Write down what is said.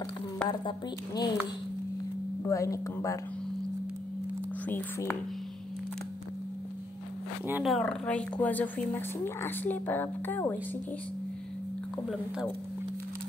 Kembar, tapi nih dua ini kembar. Vivi. Ini ada Rayquaza VMAX, ini asli apa KW sih guys? Aku belum tahu.